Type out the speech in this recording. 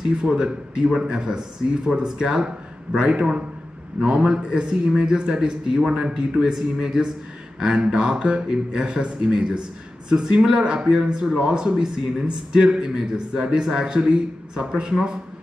See for the T1FS, see for the scalp, bright on normal SE images, that is T1 and T2 SE images, and darker in FS images. So similar appearance will also be seen in STIR images, that is actually suppression of